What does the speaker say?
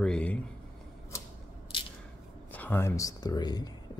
3 times 3.